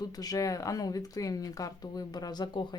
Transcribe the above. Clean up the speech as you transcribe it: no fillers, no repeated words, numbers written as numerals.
Тут вже, а ну, відкрий мені карту вибору, закохані.